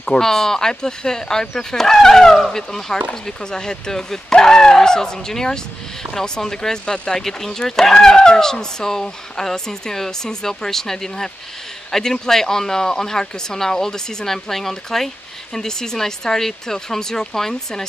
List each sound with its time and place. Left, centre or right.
0.0 s speech: left